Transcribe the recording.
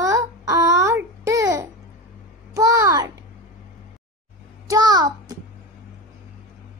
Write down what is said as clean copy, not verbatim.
O T, pot. Top.